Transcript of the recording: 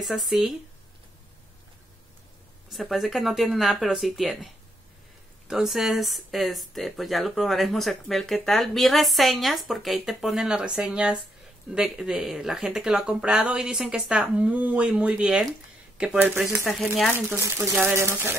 Es así. O sea, parece que no tiene nada, pero sí tiene. Entonces, pues ya lo probaremos a ver qué tal. Vi reseñas, porque ahí te ponen las reseñas de la gente que lo ha comprado y dicen que está muy, muy bien, que por el precio está genial. Entonces, pues ya veremos a ver.